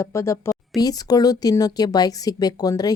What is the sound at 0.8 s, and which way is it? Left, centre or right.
Speech, left.